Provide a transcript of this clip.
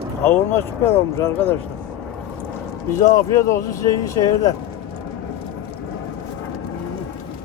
Kavurma süper olmuş arkadaşlar. Bize afiyet olsun, size iyi seyirler.